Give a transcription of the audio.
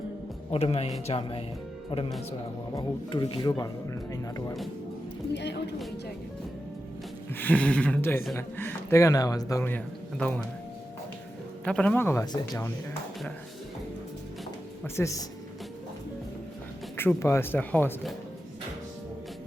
Ottoman ရယ် German ရယ်။ Ottoman ဆိုတာဟိုအခုတူရကီတို့ပါလို့အိမ်နာတော့ပေါ့။ ဒီအဲ့အော်တိုကြီးကြိုက်တယ် တဲ့တယ်တက်ကနာမှာသုံးလို့ရအသုံးဝင်ဒါပထမကမ္ဘာစစ်အကြောင်းနေတယ်ဟုတ်လား။ What's this? Troopers the horse တဲ့။